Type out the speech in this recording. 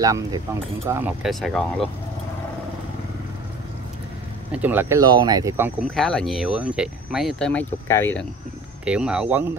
Thì con cũng có một cây Sài Gòn luôn. Nói chung là cái lô này thì con cũng khá là nhiều anh chị, tới mấy chục cây rồi, kiểu mà ở quấn.